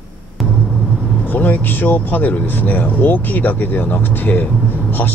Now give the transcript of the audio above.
この液晶パネルですね、大きいだけではなくて、発